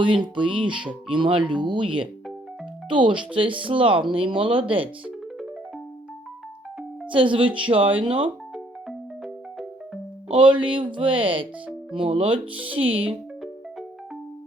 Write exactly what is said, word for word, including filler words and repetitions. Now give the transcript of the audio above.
Він пише і малює. Хто ж цей славний молодець? Це, звичайно, олівець. Молодці.